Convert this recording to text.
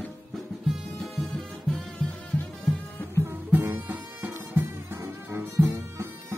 (no speech)